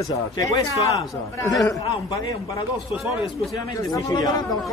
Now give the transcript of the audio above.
Cioè questo è un paradosso solo ed esclusivamente siciliano.